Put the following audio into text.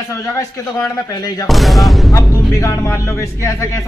ऐसा हो जाएगा? इसके तो गांड में पहले ही जख्म हो रहा, अब तुम भी गांड मार लोगे इसके, ऐसा कैसा?